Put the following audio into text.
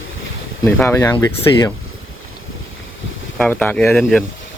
นี่พาไปยางบิ๊กซีครับ พาไปตากแอร์เย็นๆ